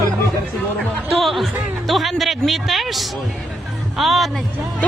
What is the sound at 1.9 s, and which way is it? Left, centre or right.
Speech, centre.